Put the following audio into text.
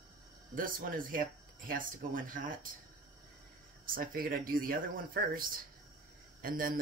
This one has to go in hot. So I figured I'd do the other one first, and then